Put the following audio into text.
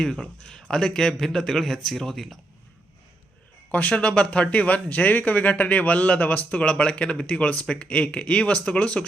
ಜೀವಿಗಳು, ಅದಕ್ಕೆ ಭಿನ್ನತೆಗಳು ಹೆಚ್ಚಿರೋದಿಲ್ಲ. Question number 31, ಜೈವಿಕ ವಿಘಟನೆಯವಲ್ಲದ ವಸ್ತುಗಳ ಬಳಕೆಯನ್ನು ಮಿತಿಗೊಳಿಸಬೇಕು ಏಕೆ? ಈ ವಸ್ತುಗಳು ಸೂಕ್ಷ್ಮ.